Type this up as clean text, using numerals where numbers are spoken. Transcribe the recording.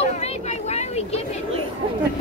Made by Riley Gibbons.